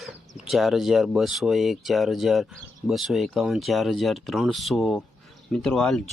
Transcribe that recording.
4201, 4251, 4300. મિત્રો, હાલ.